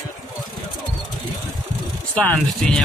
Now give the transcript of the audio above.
Stand.